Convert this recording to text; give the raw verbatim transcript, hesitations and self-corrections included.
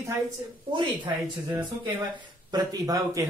થાય છે, પૂરી થાય છે, જેને શું કહેવાય? પ્રતિભાવ કહેવાય.